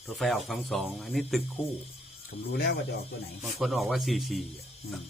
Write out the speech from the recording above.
รถไฟออก22อันนี้ตึกคู่ ผมรู้แล้วว่าจะออกตัวไหน บางคนออกว่า44 อืม